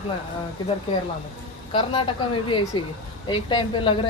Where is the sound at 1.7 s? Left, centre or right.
Left.